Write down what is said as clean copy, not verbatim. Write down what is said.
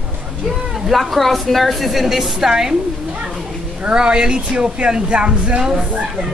Black Cross nurses in this time, Royal Ethiopian damsels.